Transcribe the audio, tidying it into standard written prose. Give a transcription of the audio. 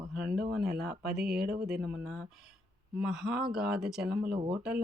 రెండవ నెల 17వ దినమున మహాగాధ జలముల ఊటల.